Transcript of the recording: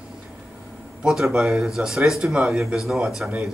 Potreba je za sredstvima jer bez novaca ne ide.